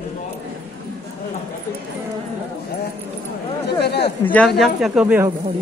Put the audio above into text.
你这这个没有。